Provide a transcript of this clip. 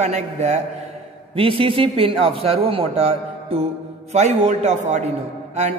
Connect the VCC pin of servo motor to 5 volt of Arduino and